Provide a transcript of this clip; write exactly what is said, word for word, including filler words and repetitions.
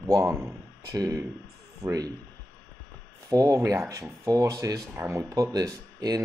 One, two, three, four reaction forces, and we put this in.